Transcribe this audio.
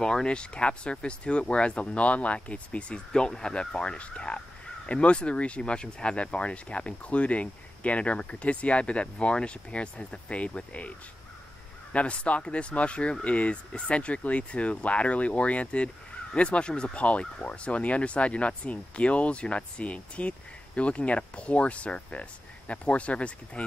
Varnished cap surface to it, whereas the non-laccate species don't have that varnished cap. And most of the reishi mushrooms have that varnished cap, including Ganoderma curtisii, but that varnished appearance tends to fade with age. Now the stalk of this mushroom is eccentrically to laterally oriented. And this mushroom is a polypore, so on the underside you're not seeing gills, you're not seeing teeth, you're looking at a pore surface. That pore surface contains